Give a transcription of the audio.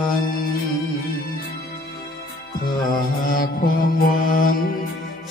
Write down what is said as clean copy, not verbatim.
น ถ้าหากความหวัง